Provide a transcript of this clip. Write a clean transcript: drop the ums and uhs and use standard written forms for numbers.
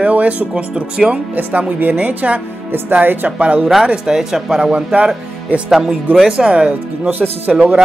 Veo es su construcción, está muy bien hecha, está hecha para durar, está hecha para aguantar, está muy gruesa, no sé si se logra.